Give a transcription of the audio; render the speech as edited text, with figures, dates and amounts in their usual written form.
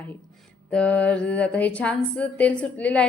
आहे. तर आता हे छानसं तेल सुटलेलं आहे.